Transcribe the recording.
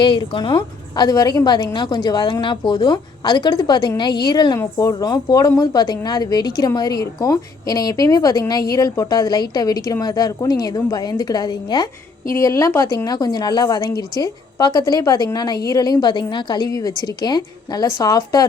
இருக்கணும். அது வரைக்கும் பார்த்திங்கன்னா கொஞ்சம் வதங்கினா போதும். அதுக்கடுத்து பார்த்திங்கன்னா ஈரல் நம்ம போடுறோம். போடும்போது பார்த்திங்கன்னா அது வெடிக்கிற மாதிரி இருக்கும். ஏன்னா எப்பயுமே பார்த்திங்கன்னா ஈரல் போட்டால் அது லைட்டாக வெடிக்கிற மாதிரி தான் இருக்கும். நீங்கள் எதுவும் பயந்துக்கிடாதீங்க. இது எல்லாம் பார்த்திங்கன்னா கொஞ்சம் நல்லா வதங்கிருச்சு. பக்கத்துலேயே பார்த்திங்கன்னா நான் ஈரலையும் பார்த்திங்கன்னா கழுவி வச்சுருக்கேன். நல்லா சாஃப்டாக.